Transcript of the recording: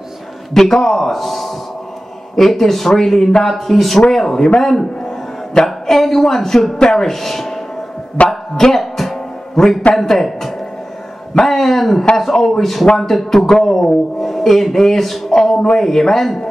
Because it is really not His will, amen, that anyone should perish, but get repented. Man has always wanted to go in his own way, amen?